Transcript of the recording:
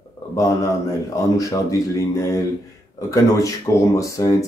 բան անել, անուշադիր լինել, կնոջ կողմը սենց։